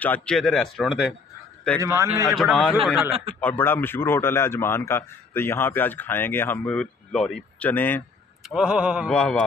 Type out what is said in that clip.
चाचे दे रेस्टोरेंट ते अजमान में और बड़ा मशहूर होटल है अजमान का। तो यहाँ पे आज खाएंगे हम लाहौरी चने। वाह वाह।